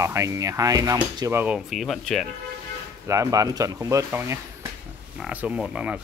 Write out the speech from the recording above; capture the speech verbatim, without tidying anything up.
Bảo hành hai năm chưa bao gồm phí vận chuyển. Giá em bán chuẩn không bớt các bác nhé. Mã số một bác nào.